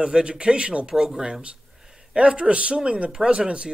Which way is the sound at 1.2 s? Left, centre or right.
Centre.